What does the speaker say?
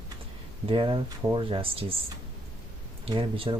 There are four justice. এখানে বিচারক।